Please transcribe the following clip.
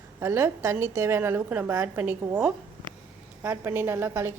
அதில் தண்ணி தேவையான அளவுக்கு நம்ம ஆட் பண்ணிக்குவோம். ஆட் பண்ணி நல்லா கலக்கி.